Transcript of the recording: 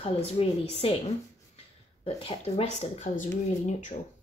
Colours really sing, but kept the rest of the colours really neutral.